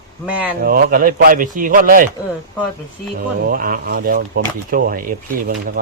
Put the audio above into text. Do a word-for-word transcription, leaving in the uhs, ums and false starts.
แมน โอ้ก็เลยปล่อยไปสี่คนเลย เออปล่อยไปสี่คน โอ้เอาเอาเดี๋ยวผมสิโชว์ให้ FC เบิ่งซะก่อน.